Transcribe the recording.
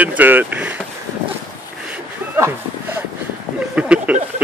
Into it.